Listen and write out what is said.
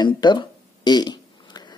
Center A.